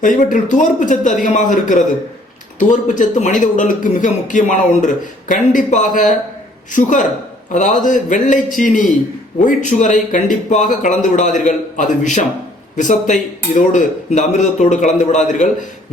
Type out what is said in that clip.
இவற்றில் துவர்ப்பு சத்து அதிகமாக இருக்கிறது. துவர்ப்பு சத்து மனித உடலுக்கு மிக முக்கியமான ஒன்று. கண்டிப்பாக சுகர், அதாவது வெள்ளை சீனி, ஒயிட் சுகரை கண்டிப்பாக கலந்து விடாதீர்கள். அது விஷம். விஷத்தை இதோடு, இந்த அமிர்தத்தோடு கலந்து விடாதீர்கள்.